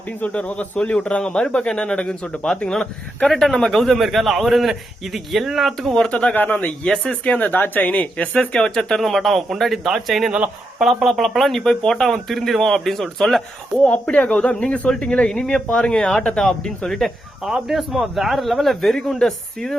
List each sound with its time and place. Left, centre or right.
0.2 s speech: left
3.2 s speech: centre
6.1 s speech: left
6.3 s speech: left
6.8 s speech: centre; by 8.0 s left
8.0 s speech: left; by 13.8 s centre
13.8 s speech: left; by 17.1 s centre
17.4 s speech: centre